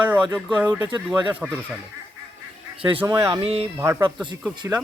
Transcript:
অযোগ্য হয়ে উঠেছে 2017 সালে। সেই সময় আমি ভারপ্রাপ্ত শিক্ষক ছিলাম।